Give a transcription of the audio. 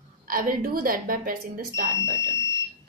I will do that by pressing the start button.